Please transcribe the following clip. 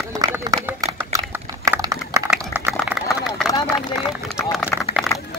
चलिए चलिए चलिए, आराम आराम आराम आराम जाइए। हाँ।